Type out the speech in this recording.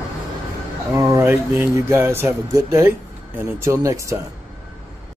All right, then you guys have a good day, and until next time.